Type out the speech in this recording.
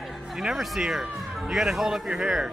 You never see her. You got to hold up your hair.